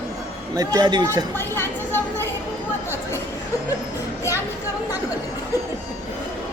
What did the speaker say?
नाही, त्या आधी विचार. महिलांचं जमणं हे खूप महत्वाचं आहे, ते आम्ही करून दाखवले.